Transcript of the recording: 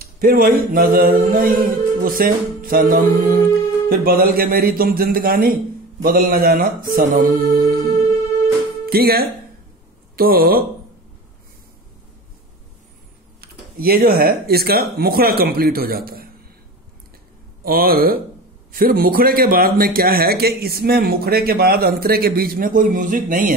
फिर वही नजर नहीं वो सेम सनम, फिर बदल के मेरी तुम जिंदगानी बदल ना जाना सनम। ठीक है, तो ये जो है इसका मुखड़ा कंप्लीट हो जाता है। और फिर मुखड़े के बाद में क्या है कि इसमें मुखड़े के बाद अंतरे के बीच में कोई म्यूजिक नहीं है।